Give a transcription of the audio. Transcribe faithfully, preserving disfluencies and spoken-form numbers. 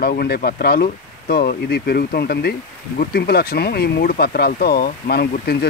పొడవుగుండే పత్రాలుతో ఇది పెరుగుతుంటుంది. గుర్తింపు లక్షణము ఈ మూడు పత్రాలతో మనం గుర్తించ.